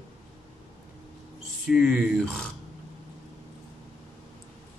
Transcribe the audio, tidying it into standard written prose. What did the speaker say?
Sur.